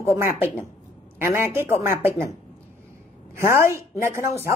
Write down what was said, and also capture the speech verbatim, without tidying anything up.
កុមារពេជ្រហ្នឹង អាណាគេកុមារពេជ្រហ្នឹង? ហើយនៅក្នុងស្រុក។